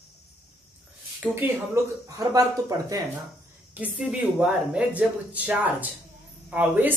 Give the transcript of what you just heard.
क्योंकि हम लोग हर बार तो पढ़ते हैं ना, किसी भी वायर में जब चार्ज आवेश।